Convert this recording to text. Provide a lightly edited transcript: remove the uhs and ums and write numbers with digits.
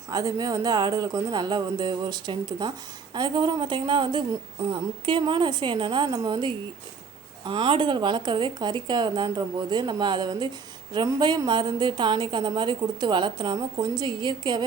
அதுவுமே வந்து ஆடுகளுக்கு வந்து நல்லா வந்து ஒரு ஸ்ட்ரென்த்து தான். அதுக்கப்புறம் பார்த்திங்கன்னா வந்து முக்கியமான விஷயம் என்னென்னா, நம்ம வந்து ஆடுகள் வளர்க்குறதே கறிக்காக தான்ற போது நம்ம அதை வந்து ரொம்பயும் மருந்து டானிக் அந்த மாதிரி கொடுத்து வளர்த்துனாம கொஞ்சம் இயற்கையாகவே.